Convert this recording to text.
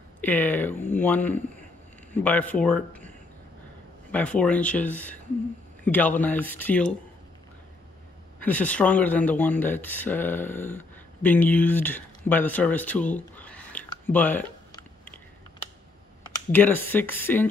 A 1 by 4 by 4 inches galvanized steel. This is stronger than the one that's being used by the service tool, but get a 6-inch.